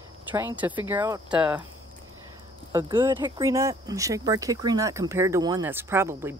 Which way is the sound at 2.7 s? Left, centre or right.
Centre.